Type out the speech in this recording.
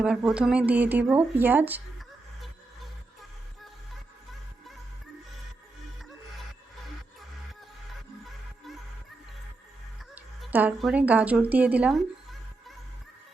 এবার প্রথমে দিয়ে দিব পেঁয়াজ। তারপরে গাজর দিয়ে দিলাম।